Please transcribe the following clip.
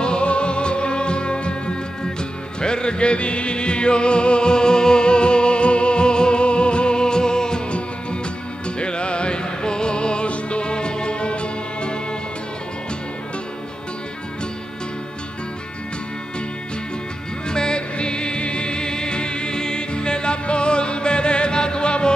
Perché Dio te l'ha imposto. Metti nella polvere la tua